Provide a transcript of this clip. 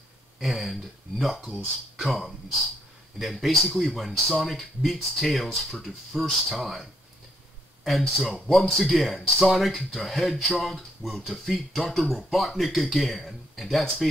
And Knuckles comes. And then basically when Sonic meets Tails for the first time. And so once again, Sonic the Hedgehog will defeat Dr. Robotnik again. And that's